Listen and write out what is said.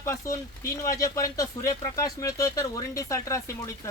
पासून 3 वाजेपर्यंत सूर्यप्रकाश मिळतोय, तर ओरिंडिस अल्ट्रा सिमोडीचा.